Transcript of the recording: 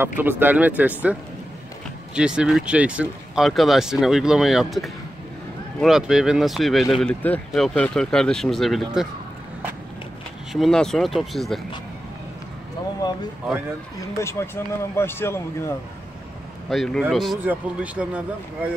Yaptığımız delme testi JCB 3CX'in arka lastiğine uygulamayı yaptık. Murat Bey ve Nasuhi Bey ile birlikte ve operatör kardeşimizle birlikte. Şimdi bundan sonra top sizde. Tamam abi. Aynen. 25 makineden hemen başlayalım bugün abi. Hayırlı uğurlu olsun. Memnunuz yapıldığı işlemlerden. Gayet.